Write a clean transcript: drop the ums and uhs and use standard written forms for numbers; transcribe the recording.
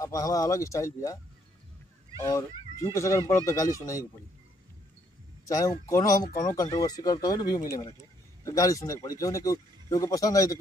अब हमारा अलग स्टाइल भी है और व्यू के चक्कर में पड़ब तो गाली सुनाई के पड़ी, चाहे वो कोनो हम कोनो कंट्रोवर्सी करते हो ना व्यू मिले मेरे को तो गाली सुनने के पड़ी। क्यों नहीं, क्यों पसंद आई तो।